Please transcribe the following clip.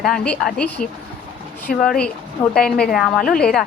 అండి. అది శివుడి 108 నామాలు లేదా.